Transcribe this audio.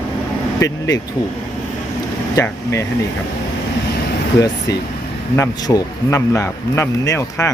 เป็นเลขธูปจากแม่ฮันนี่ครับ เพื่อสินำโชคนำลาภนำแนวทาง